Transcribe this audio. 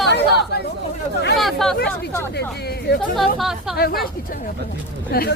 서, 서, 서, 서, 서, 서, 서. 후레쉬 귀찮아요.